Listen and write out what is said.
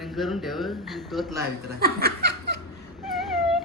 करून ठेव, तोच लावित राहा.